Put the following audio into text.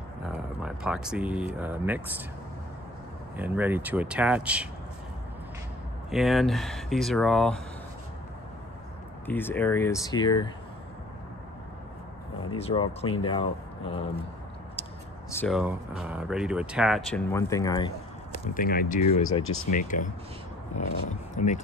My epoxy mixed and ready to attach. And these are all these areas here. These are all cleaned out. So ready to attach. And one thing I do is I just make